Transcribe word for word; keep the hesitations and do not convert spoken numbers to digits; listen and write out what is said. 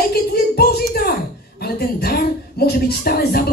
Aj keď tu je Boží dar, ale ten dar môže byť stále zablokovaný.